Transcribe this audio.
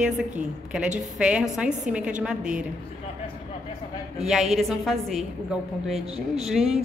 Mesa aqui, porque ela é de ferro, só em cima que é de madeira. E aí eles vão fazer o galpão do Edinho. Gente,